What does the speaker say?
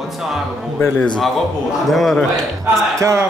Pode ser uma água boa. Beleza. Uma água boa. Demorou. Quer uma